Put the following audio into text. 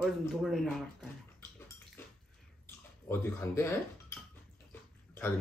어디 놀러 나갔다. 어디 간대? 자기.